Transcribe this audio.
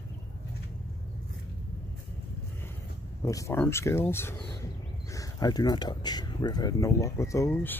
Those farm scales, I do not touch. We have had no luck with those.